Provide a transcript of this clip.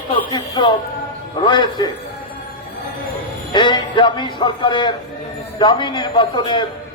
চিত্র রয়েছে। এই ডামি সরকারের ডামি নির্বাচনের।